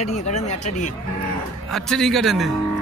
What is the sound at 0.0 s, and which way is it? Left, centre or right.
Speech, centre.